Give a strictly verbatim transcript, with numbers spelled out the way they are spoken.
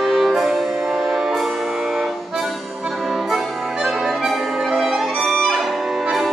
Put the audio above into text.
(no speech)